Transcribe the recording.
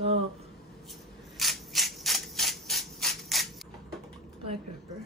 Salt. Black pepper.